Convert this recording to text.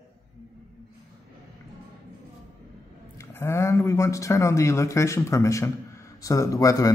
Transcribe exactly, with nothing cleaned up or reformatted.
And we want to turn on the location permission so that the weather and